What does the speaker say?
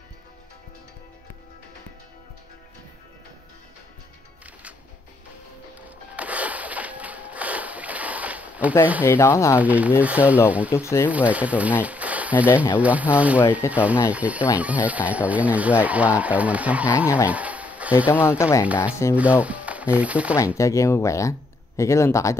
Ok, thì đó là review sơ lược một chút xíu về cái tựa này. Thì để hiểu rõ hơn về cái tựa này thì các bạn có thể tải tựa game này về và tự mình khám phá nha các bạn. Thì cảm ơn các bạn đã xem video. Thì chúc các bạn chơi game vui vẻ. Thì cái link tải.